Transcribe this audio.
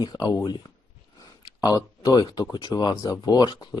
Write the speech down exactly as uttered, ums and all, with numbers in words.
Аулів. А от той, хто кочував за Ворсклою.